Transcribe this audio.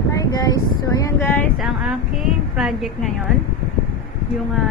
Hi guys! So ayan guys, ang aking project ngayon. Yung